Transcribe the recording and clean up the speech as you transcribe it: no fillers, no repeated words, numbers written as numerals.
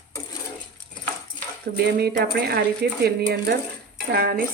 તો 2 મિનિટ આપણે આ રીતે તેલની અંદર ધાણાને.